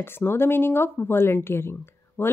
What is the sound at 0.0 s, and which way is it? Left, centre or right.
Speech, left.